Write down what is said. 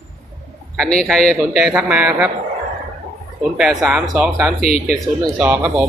คันนี้ใครสนใจทักมาครับ 0832347012 ครับผม